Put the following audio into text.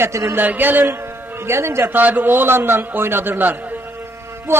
Getirirler. Gelince tabi oğlanla oynadırlar. Bu